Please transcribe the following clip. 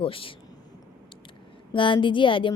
ഘോഷ്. ഗാന്ധിജി ആദ്യം.